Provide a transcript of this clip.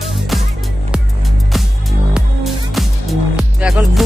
এখন খুব।